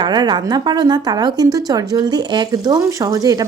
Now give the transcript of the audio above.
যারা রান্না পারো না তারাও কিন্তু চটজলদি একদম সহজে এটা।